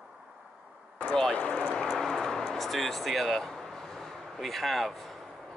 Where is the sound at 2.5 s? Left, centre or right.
Centre.